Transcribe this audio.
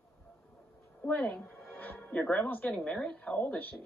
Wedding. Your grandma's getting married? How old is she?